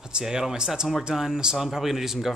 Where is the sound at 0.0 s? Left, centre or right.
Centre.